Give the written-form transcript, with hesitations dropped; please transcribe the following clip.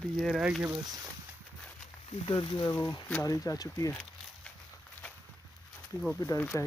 ये रह गया बस, इधर जो है वो डाली जा चुकी है, अभी वो भी डल जाएगी।